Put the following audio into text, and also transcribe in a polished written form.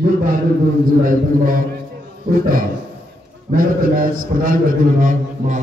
युगबहादुर गुरुङज्यूलाई पनि म उक्त man of the match प्रदान गरिदिन म।